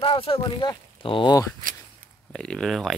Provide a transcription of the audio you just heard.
Thôi. Vậy hỏi.